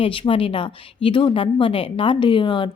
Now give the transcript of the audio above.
ಯಜಮಾನಿನ? ಇದು ನನ್ನ ಮನೆ, ನಾನು.